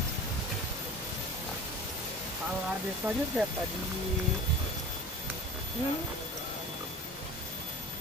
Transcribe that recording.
Kepala desanya siapa di?